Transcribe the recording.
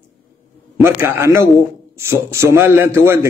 Marka annagu Somalilandta waan.